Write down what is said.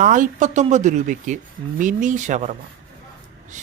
49 രൂപയ്ക്ക് മിനി ഷവർമ.